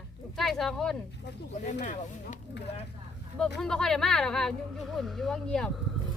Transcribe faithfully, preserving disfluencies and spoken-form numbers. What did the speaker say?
ลูกชายสองคน ได้มาบอก บ่เพิ่นบ่ค่อยได้มาหรอกค่ะอยู่อยู่พุ่นอยู่วังเยี่ยม